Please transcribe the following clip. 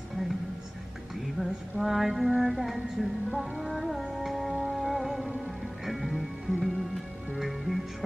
Place could be much brighter than tomorrow. And if you really try.